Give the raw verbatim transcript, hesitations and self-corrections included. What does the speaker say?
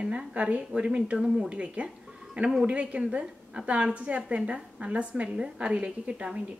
തന്നെ കറി ഒരു മിനിറ്റ് ഒന്ന് മൂടി വയ്ക്കുക. അങ്ങനെ മൂടി വയ്ക്കുന്നത് ആ താളിച്ച് ചേർത്തതിന്റെ നല്ല സ്മെല്ല് കറിയിലേക്ക് കിട്ടാൻ വേണ്ടിയിട്ട്.